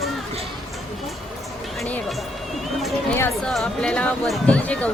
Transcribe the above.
आणि हे बघा, हे असं आपल्याला वरती जे.